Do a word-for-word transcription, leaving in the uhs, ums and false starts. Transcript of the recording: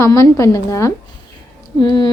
Comment பண்ணுங்கள்.